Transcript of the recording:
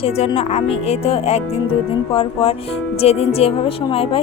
সেজন্য আমি এই তো একদিন দুদিন পর পর যেদিন যেভাবে সময় পাই।